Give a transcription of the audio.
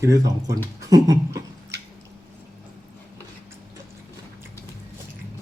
กินได้สองคน